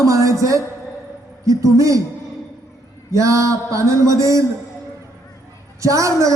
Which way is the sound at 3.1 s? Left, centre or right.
Right.